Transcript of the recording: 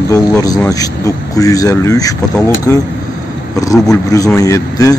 Dollar, значит, 953 потолок i, rubl 117.